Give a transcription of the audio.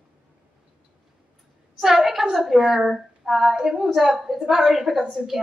So it comes up here, it moves up, it's about ready to pick up the soup can.